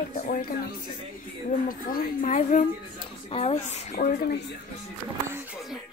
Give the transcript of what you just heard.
Like the organized room of all my room. I always organize.